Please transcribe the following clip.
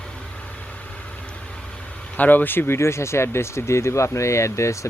আর অবশ্যই ভিডিও শেষে অ্যাড্রেসটি দিয়ে দেবো, আপনারা এই অ্যাড্রেস।